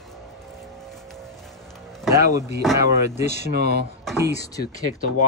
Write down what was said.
That would be our additional piece to kick the water.